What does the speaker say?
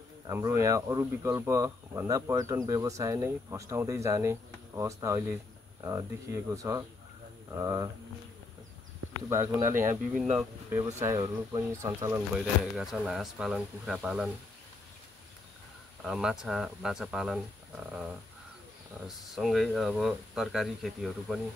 हाम्रो यहाँ अरू विकल्प भन्दा पर्यटन व्यवसाय नै फस्टाउँदै जाने अवस्था अहिले देखिएको छ। त्यो भएको हुनाले यहाँ विभिन्न व्यवसायहरू पनि सञ्चालन भइरहेका छन्। हाँस पालन, कुखुरा पालन, माछा पालन सँगै अब तरकारी खेतीहरू पनि।